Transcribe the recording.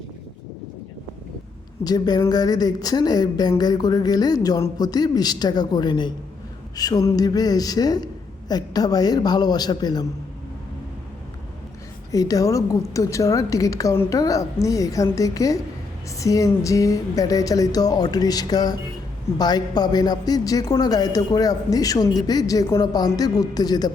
যে ভ্যান গাড়ি দেখছেন, এই ভ্যান গাড়ি করে গেলে জনপ্রতি 20 টাকা করে নেয়। সন্দ্বীপে এসে একটা ভাইয়ের ভালোবাসা পেলাম। এইটা হলো গুপ্তচড়া টিকিট কাউন্টার। আপনি এখান থেকে সিএনজি, ব্যাটারি চালিত অটোরিক্সা, বাইক পাবেন। আপনি যে কোনো গাড়িতে করে আপনি সন্দ্বীপে যে কোনো প্রান্তে ঘুরতে যেতে।